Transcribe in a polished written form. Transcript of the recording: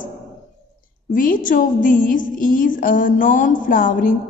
Which of these is a non-flowering